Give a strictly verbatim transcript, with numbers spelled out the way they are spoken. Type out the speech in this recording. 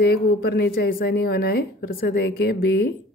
एक ऊपर नीचे ऐसा नहीं होना है। फिर से देखिए बी।